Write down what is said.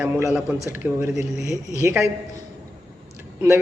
मुलाला पण चटके वगैरे दिलेले. हे काय नवीन.